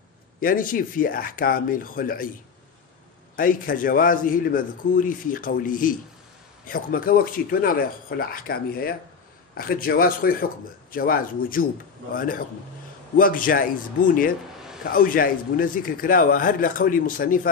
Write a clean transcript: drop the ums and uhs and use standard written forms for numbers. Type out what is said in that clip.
يعني شيء في أحكام الخلع أي كجوازه المذكور في قوله. حكمك وقت تو ناڵێ خلع أحكامي هي أخذ جواز خوي حكمه، جواز وجوب وأنا حكمه وەک جائز بوونێک کە ئەو جائز بوونە ذکر کراوە هەر لە قەولی مصنفە.